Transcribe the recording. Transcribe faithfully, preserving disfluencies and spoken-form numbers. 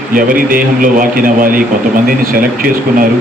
ఎవరి దేహంలో వాకిన్ అవ్వాలి, కొంతమందిని సెలెక్ట్ చేసుకున్నారు.